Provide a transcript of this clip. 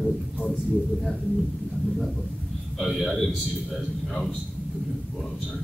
Hard to see what happened with that play. Oh yeah, I didn't see the pass. I was looking at the ball, trying.